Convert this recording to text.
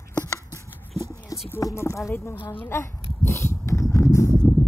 Ayan, siguro mapalid ng hangin ah.